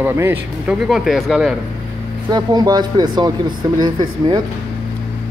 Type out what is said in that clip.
Novamente. Então o que acontece, galera? Você vai pôr um bar de pressão aqui no sistema de arrefecimento.